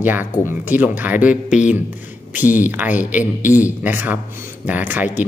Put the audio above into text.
ยากลุ่มที่ลงท้ายด้วยปีน PINE นะครับนะใครกิน